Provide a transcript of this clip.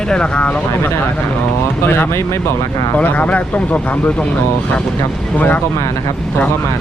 ได้ราคาเราก็ ขายไม่ได้ราคาอ๋อก็เลยไม่บอกราคา บอกราคาไม่ได้ต้องสอบถามโดยตรงเลย อ๋อขอบคุณครับ ถูกไหมครับ โทรเข้ามานะครับโทรเข้ามา